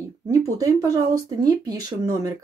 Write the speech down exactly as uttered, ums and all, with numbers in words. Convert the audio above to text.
Не путаем, пожалуйста, не пишем номер.